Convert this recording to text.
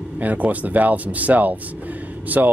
And of course the valves themselves. So.